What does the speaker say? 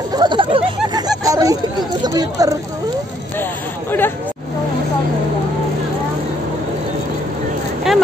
Hari ini ke Twitterku. Udah.